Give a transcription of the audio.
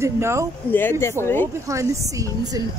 Didn't know Yeah, definitely. before, behind the scenes and.